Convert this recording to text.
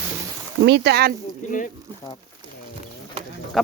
มีแต่อัน ครับ